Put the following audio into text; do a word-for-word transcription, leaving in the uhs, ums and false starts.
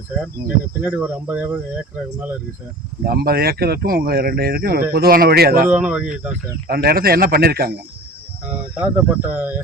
Sir. எனக்கு பின்னாடி ஒரு ஐம்பது ஏக்கர் ஏக்கருக்கு மேலே இருக்குது சார். இந்த ஐம்பது ஏக்கருக்கும் உங்கள் ரெண்டு இதுக்கும் பொதுவான வழி அதான். பொதுவான வழி தான் சார். அந்த இடத்த என்ன பண்ணியிருக்காங்க? தாழ்த்தப்பட்ட.